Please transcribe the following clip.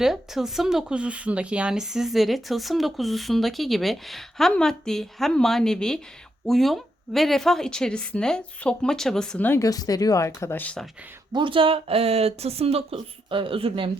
Tılsım dokuzlusundaki, yani sizleri tılsım dokuzlusundaki gibi hem maddi hem manevi uyum ve refah içerisine sokma çabasını gösteriyor arkadaşlar. Burada tılsım 9, özür dilerim.